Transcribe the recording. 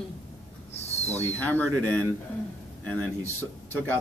Well, he hammered it in, and then he took out